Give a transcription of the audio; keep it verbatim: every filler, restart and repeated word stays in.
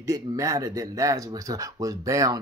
It didn't matter that Lazarus was bound.